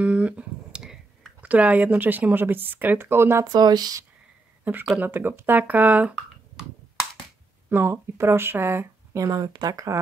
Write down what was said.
Która jednocześnie może być skrytką na coś, na przykład na tego ptaka. No i proszę, nie mamy ptaka.